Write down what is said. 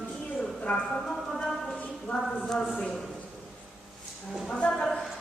І тракторного податку, і плати за землю. Податок.